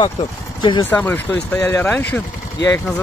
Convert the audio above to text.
Факту те же самые, что и стояли раньше. Я их называю.